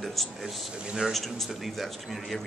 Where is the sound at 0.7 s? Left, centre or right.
Centre.